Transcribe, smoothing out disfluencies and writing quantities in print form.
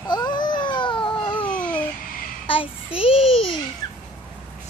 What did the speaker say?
Oh, I see.